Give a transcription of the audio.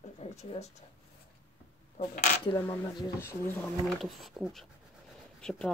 Czekajcie jeszcze. Dobra, tyle, mam nadzieję, że się nie złamię, bo to wkurzę. Przepraszam.